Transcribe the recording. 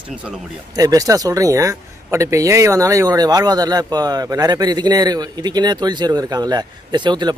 சொல்ல முடியும். பெஸ்ட்டாக சொல்கிறீங்க. பட் இப்போ ஏஐ வந்தாலும் இவங்களுடைய வாழ்வாதாரத்தில் இப்போ நிறைய பேர் இதுக்குன்னே தொழில் செய்கிறவங்க இருக்காங்கல்ல, இந்த செவுத்துல.